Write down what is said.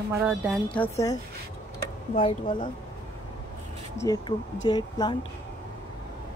हमारा डैंथस है वाइट वाला, जेड प्लांट।